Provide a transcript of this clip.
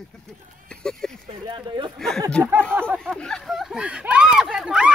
Peleando yo.